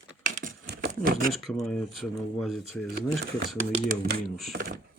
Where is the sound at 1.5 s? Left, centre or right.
Centre.